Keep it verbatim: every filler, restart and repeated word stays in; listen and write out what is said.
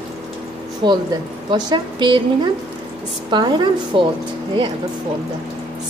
Fold. باشه، پیر مینم spiral fold. هي أبا fold.